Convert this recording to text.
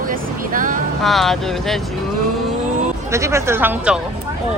보겠습니다. 하나, 둘, 셋, 쭉. 매직패스 장점.